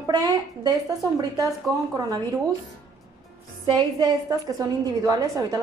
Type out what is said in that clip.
Compré de estas sombritas con coronavirus, 6 de estas que son individuales, ahorita.